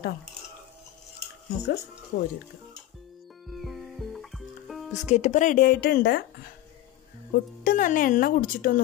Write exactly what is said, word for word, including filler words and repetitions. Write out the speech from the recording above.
കേട്ടോ. നമുക്ക് കോരിയെടുക്കാം. ബിസ്ക്കറ്റ് ഇപ്പോൾ റെഡി ആയിട്ടുണ്ട്. ഒട്ടും തന്നെ എണ്ണ കുടിച്ചിട്ടൊന്നും.